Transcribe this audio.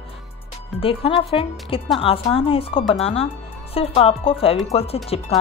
देखा ना फ्रेंड, कितना आसान है इसको बनाना। सिर्फ आपको फेविकॉल से चिपकाना।